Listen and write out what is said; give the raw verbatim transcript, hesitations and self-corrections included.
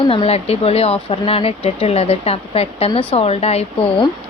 നമ്മൾ അടിപൊളി ഓഫറിനാണ് ഇട്ടിട്ടുള്ളത് കേട്ടോ. അപ്പോൾ പെട്ടെന്ന് സോൾഡായി പോവും.